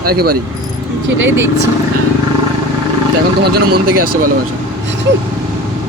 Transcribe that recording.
একেবারেই। সেটাই দেখছি। এখন তোমার জন্য মন থেকে আসছে ভালোবাসা।